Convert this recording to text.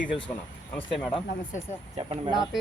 తెలుసుకున్నాం. నమస్తే మేడం. నమస్తే సార్. చెప్పండి మేడం.